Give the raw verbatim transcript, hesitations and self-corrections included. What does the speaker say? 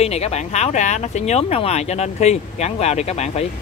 Này các bạn tháo ra nó sẽ nhóm ra ngoài, cho nên khi gắn vào thì các bạn phải.